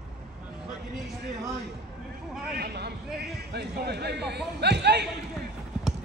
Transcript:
But you need to stay high.